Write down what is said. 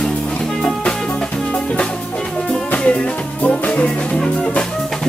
Oh yeah, oh yeah.